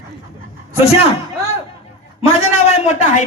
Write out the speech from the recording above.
सुशा, माझं नाव आहे मोठा.